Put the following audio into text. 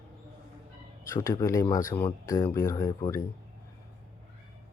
ছুটি পেলেই মাঝে মধ্যে বের হয়ে পড়ি।